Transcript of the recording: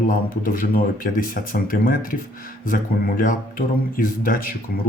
Лампу довжиною 50 см з акумулятором із датчиком.